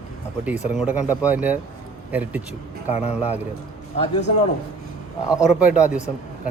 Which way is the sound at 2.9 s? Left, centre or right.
Left.